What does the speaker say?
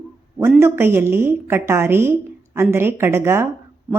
ಒಂದು ಕೈಯಲ್ಲಿ ಕಟಾರಿ ಅಂದರೆ ಖಡ್ಗ.